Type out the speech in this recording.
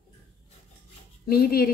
மீதி.